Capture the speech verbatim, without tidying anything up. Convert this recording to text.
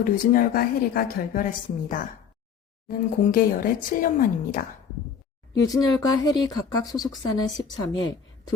류준열과 혜리가 결별했습니다. 이는 공개 열애 칠 년 만입니다. 류준열과 혜리 각각 소속사는 십삼 일 두.